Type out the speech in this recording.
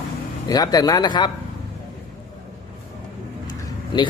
นี่ครับจากนั้นนะครับ นี่